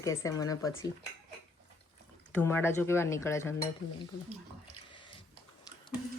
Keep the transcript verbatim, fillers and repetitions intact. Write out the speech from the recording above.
કહેશે મને પછી. ધુમાડા જો કેવા નીકળે છે અંદરથી.